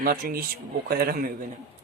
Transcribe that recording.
Bunlar çünkü hiçbir boka yaramıyor benim.